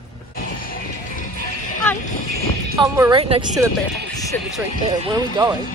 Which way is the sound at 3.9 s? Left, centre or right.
Centre.